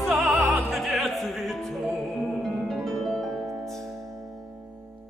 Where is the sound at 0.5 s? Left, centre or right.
Centre.